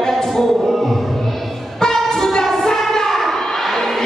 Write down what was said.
Back to the sender.